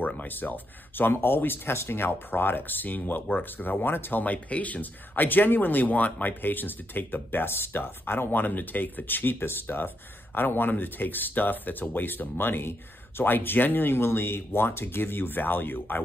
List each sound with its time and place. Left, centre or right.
0.3 s speech: left
4.2 s speech: left